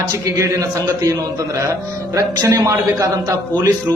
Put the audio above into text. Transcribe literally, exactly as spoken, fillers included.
ನಾಚಿಕೆಗೇಡಿನ ಸಂಗತಿ ಏನು ಅಂತಂದ್ರ, ರಕ್ಷಣೆ ಮಾಡಬೇಕಾದಂತ ಪೊಲೀಸರು.